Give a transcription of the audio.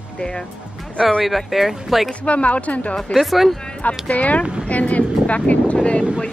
There. Oh, way back there. Like that's where Mauterndorf is. This one? Up there and back into the where